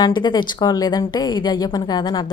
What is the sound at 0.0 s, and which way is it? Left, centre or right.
A woman's voice, centre.